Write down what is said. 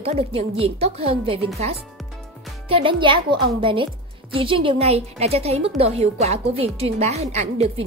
Có được nhận diện tốt hơn về VinFast. Theo đánh giá của ông Bennett, chỉ riêng điều này đã cho thấy mức độ hiệu quả của việc truyền bá hình ảnh được.